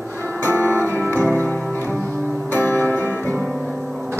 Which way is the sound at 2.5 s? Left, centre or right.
Left.